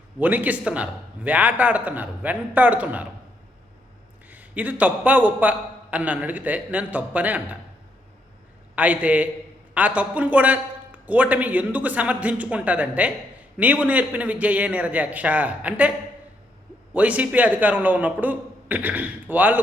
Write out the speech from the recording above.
వణికిస్తున్నారు, వేటాడుతున్నారు, వెంటాడుతున్నారు. ఇది తప్ప ఒప్ప అని నన్ను అడిగితే నేను తప్పనే అంటాను. అయితే ఆ తప్పును కూడా కూటమి ఎందుకు సమర్థించుకుంటుందంటే, నీవు నేర్పిన విద్య ఏ నీరజాక్ష అంటే, వైసీపీ అధికారంలో ఉన్నప్పుడు వాళ్ళు.